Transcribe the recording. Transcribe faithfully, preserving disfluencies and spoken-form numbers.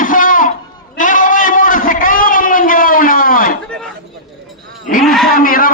ఇరవై మూడు సెకండ్ల ముందంజలో ఉన్నాయి. నిమిషం ఇరవై.